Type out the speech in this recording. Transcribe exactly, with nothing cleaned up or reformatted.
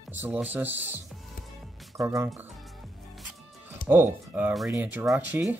Solosis, Croagunk. Oh, uh, Radiant Jirachi.